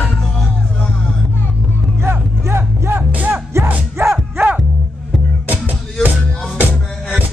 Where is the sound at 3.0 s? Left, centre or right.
Right.